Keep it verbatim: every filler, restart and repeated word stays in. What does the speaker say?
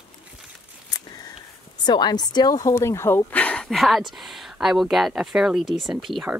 So I'm still holding hope that I will get a fairly decent pea harvest.